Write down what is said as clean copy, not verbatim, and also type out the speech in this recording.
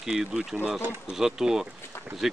Які йдуть у нас з АТО, з.